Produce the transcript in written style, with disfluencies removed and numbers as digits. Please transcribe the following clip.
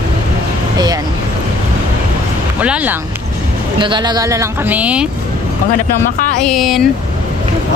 Ayan. Wala lang. Gagala-gala lang kami. Maghanap ng makain.